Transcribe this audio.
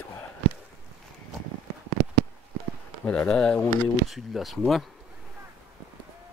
Voilà, là on est au-dessus de la Semois.